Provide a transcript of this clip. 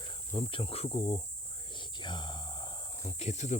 엄청 크고, 야, 개수도.